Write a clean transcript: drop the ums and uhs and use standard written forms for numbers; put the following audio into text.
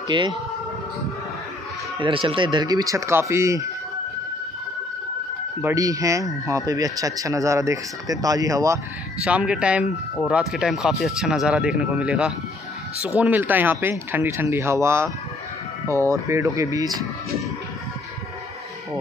के इधर चलते हैं, इधर की भी छत काफ़ी बड़ी है, वहाँ पे भी अच्छा अच्छा नज़ारा देख सकते हैं। ताज़ी हवा शाम के टाइम और रात के टाइम काफ़ी अच्छा नज़ारा देखने को मिलेगा। सुकून मिलता है यहाँ पे, ठंडी ठंडी हवा और पेड़ों के बीच।